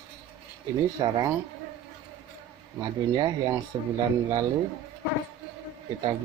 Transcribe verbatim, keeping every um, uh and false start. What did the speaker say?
Ini sarang madunya yang sebulan lalu kita.